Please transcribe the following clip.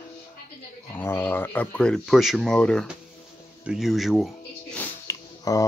Upgraded pusher motor, the usual.